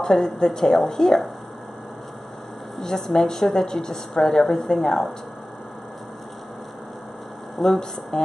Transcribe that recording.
Put the tail here. You just make sure that you just spread everything out. Loops.